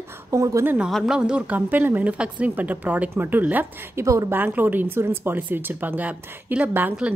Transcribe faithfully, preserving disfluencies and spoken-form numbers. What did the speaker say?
உங்களுக்கு வந்து நார்மலாக வந்து ஒரு கம்பெனியில் மேனுஃபேக்சரிங் பண்ணுற ப்ராடக்ட் மட்டும் இல்லை, இப்போ ஒரு பேங்க்கில் ஒரு இன்சூரன்ஸ் பாலிசி வச்சுருப்பாங்க, இல்லை பேங்க்கில்.